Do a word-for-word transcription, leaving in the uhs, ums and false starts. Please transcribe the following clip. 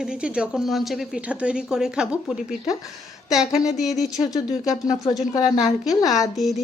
দিচ্ছি, যখন মন চাইবে পিঠা তৈরি করে খাবো, পুলি পিঠা। তো এখানে দিয়ে দিচ্ছি হচ্ছে দুই কাপ না ফ্রোজেন করা নারকেল, আর দিয়ে দিচ্ছি।